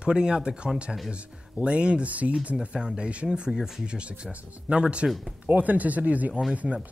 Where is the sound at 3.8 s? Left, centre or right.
Right.